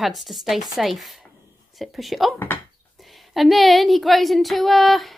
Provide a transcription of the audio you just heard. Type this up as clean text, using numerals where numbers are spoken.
Pads to stay safe. So push it on. And then he grows into a...